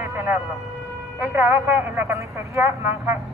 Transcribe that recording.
Detenerlo. Él trabaja en la carnicería.